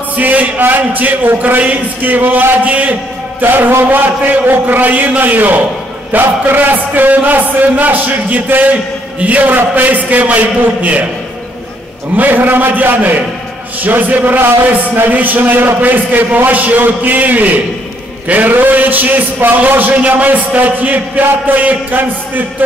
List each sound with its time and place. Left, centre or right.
0.2 s a man's voice: right
12.2 s a man's voice: right